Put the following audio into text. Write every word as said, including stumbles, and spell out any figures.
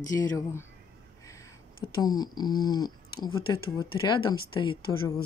Дерево. Потом вот это вот рядом стоит тоже.